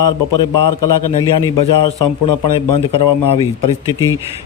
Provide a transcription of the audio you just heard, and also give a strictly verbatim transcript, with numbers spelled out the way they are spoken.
બપોરે બાર કલાકે નલિયાની બજાર સંપૂર્ણપણે બંધ કરવામાં આવી. પરિસ્થિતિ.